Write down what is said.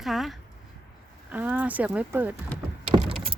คะ เสียงไม่เปิด